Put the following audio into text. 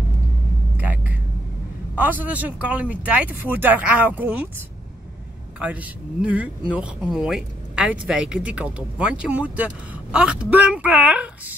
Kijk, als er dus een calamiteitenvoertuig aankomt, kan je dus nu nog mooi uitwijken die kant op. Want je moet de 8 bumpers.